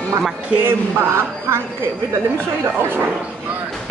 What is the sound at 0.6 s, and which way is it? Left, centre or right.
Speech, right.